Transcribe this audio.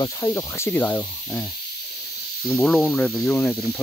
차이가 확실히 나요. 예. 지금 올라오는 애들, 이런 애들은.